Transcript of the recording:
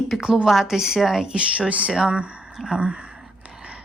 Піклуватися і щось.